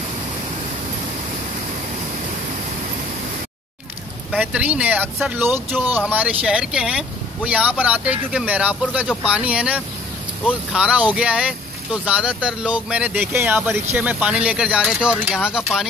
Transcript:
बेहतरीन है। अक्सर लोग जो हमारे शहर के हैं वो यहाँ पर आते हैं क्योंकि मेहराबपुर का जो पानी है ना वो खारा हो गया है, तो ज़्यादातर लोग मैंने देखे यहाँ पर रिक्शे में पानी लेकर जा रहे थे और यहाँ का पानी।